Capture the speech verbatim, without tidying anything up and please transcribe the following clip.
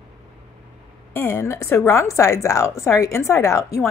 In, so wrong sides out, sorry, inside out. You want